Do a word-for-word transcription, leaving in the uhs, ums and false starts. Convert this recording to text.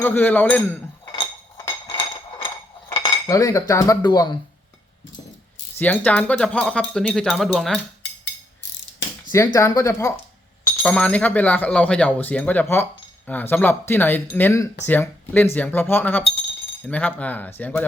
ก็คือเราเล่น เราเล่นกับจานวัดดวง เสียงจานก็จะเพาะครับ ตัวนี้คือจานวัดดวงนะ เสียงจานก็จะเพาะ ประมาณนี้ครับ เวลาเราเขย่าเสียงก็จะเพาะอ่าสำหรับที่ไหนเน้นเสียงเล่นเสียงเพราะๆนะครับ เห็นไหมครับอ่าเสียงก็จะ